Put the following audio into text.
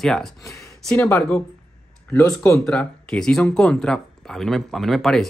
Sin embargo, los contra, que sí son contra, a mí no me parece.